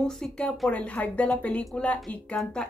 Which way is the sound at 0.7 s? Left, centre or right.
Centre.